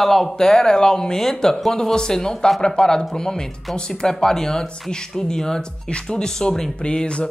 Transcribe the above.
Ela altera, ela aumenta quando você não está preparado para o momento. Então se prepare antes, estude antes, estude sobre a empresa.